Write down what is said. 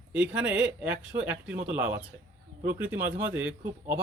এইখানে 101টির মতো লাউ আছে। প্রকৃতি মাঝে মাঝে খুব অবাক।